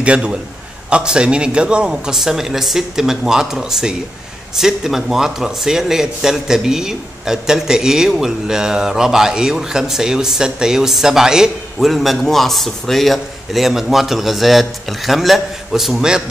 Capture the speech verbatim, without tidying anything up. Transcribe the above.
الجدول، أقصى يمين الجدول، ومقسمة إلى ست مجموعات رأسية. ست مجموعات رأسية اللي هي التالتة B، التالتة A، والرابعة A، والخامسة A، والستة A، والسبعة A، والمجموعة الصفرية اللي هي مجموعة الغازات الخاملة، وسميت.